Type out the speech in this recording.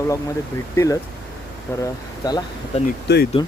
ब्लॉगमध्ये भेटतीलच. तर चला, आता निघतो इथून.